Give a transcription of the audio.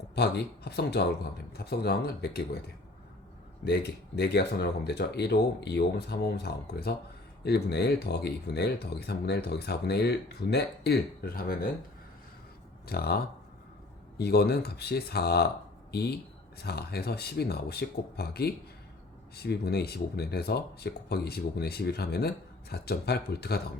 곱하기 합성저항을 구하면 됩니다. 합성저항을 몇 개 구해야 돼요? 4개. 4개 합성저항을 구하면 되죠. 1옴, 2옴, 3옴, 4옴. 그래서 1분의 1 더하기 2분의 1 더하기 3분의 1 더하기 4분의 1 분의 1을 하면은, 자, 이거는 값이 4, 2, 4 해서 10이 나오고 10 곱하기 12분의 25분의 1 해서 10 곱하기 25분의 11을 하면은 4.8V가 나옵니다.